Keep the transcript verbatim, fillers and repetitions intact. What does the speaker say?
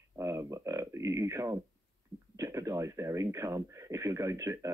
Um, uh, you, you can't jeopardize their income if you're going to.